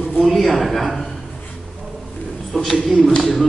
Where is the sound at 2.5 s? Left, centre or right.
Centre.